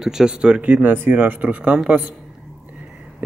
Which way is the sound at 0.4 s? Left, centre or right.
Right.